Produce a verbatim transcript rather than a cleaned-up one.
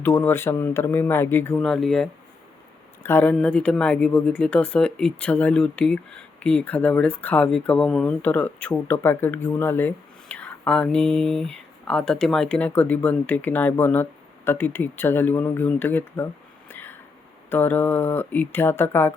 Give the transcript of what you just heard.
दोन वर्षानंतर मी मॅगी घेऊन आली आहे, कारण ना तिथे मॅगी बघितली तर असं इच्छा झाली होती की एखाद्या वेळेस खावी का बा म्हणून, तर छोटं पॅकेट घेऊन आले. आणि आता ते माहिती नाही कधी बनते की नाही बनत, तर तिथे इच्छा झाली म्हणून घेऊन तर घेतलं. तर इथे आता काय.